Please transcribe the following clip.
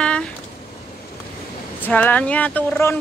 Jalannya turun.